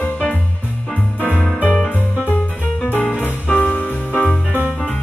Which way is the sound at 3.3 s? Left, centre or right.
Left.